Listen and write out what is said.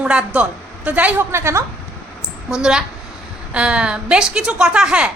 দল। তো যাই হোক না কেন বন্ধুরা, বেশ কিছু কথা, হ্যাঁ।